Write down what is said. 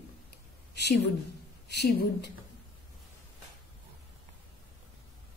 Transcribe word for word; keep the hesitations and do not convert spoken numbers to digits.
She would, she would.